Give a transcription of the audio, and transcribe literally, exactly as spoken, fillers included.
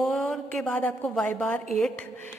के बाद आपको वाई बार एट।